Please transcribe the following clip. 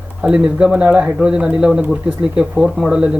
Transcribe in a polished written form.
ಅಲ್ಲಿ ನಿರ್ಗಮನಾಳ ಹೈಡ್ರೋಜನ್ ಅನಿಲವನ್ನು ಗುರುತಿಸಲಿಕ್ಕೆ ಫೋರ್ತ್ ಮಾಡಲಲ್ಲಿ.